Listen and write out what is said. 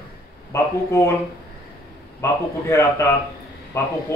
बापू कोण, बापू कुठे राहतात, बापू.